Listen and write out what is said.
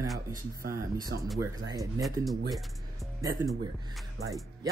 Out and she find me something to wear because I had nothing to wear. Nothing to wear. Like,